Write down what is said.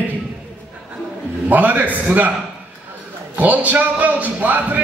Молодец, куда? Кол чаап коелучу, баатыр.